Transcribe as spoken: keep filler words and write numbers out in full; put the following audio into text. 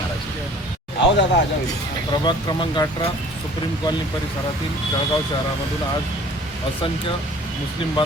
आओ दादा, आ जाओ. प्रभाग क्रमांक अठरा, सुप्रीम कॉलनी परिसरातील जळगाव शहरामधून आज असंख्य मुस्लिम.